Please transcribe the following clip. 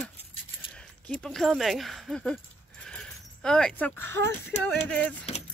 Keep them coming. All right, so Costco it is.